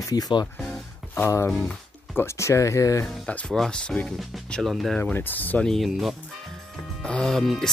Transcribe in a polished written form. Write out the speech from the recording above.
FIFA. Got a chair here, that's for us, so we can chill on there when it's sunny and not. It's